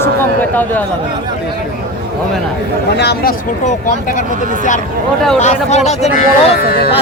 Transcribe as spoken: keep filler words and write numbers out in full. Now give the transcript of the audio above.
কম করে তাও দেওয়া যাবে না, হবে না। মানে আমরা ছোট কম টাকার মধ্যে নিচ্ছি আর ওটা ওটা এটা বড়, এটা বড় বাচ্চা।